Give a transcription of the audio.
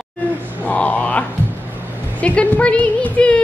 Aw. Say good morning, Ethan.